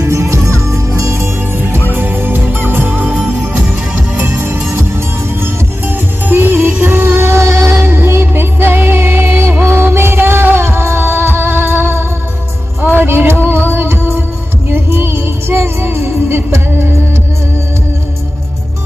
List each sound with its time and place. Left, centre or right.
0.0 s music: right
7.8 s music: right